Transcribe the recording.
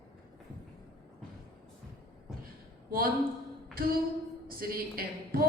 1, 2, 3 and 4.